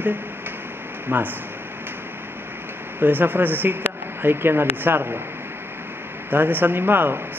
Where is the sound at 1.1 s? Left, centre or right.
Right.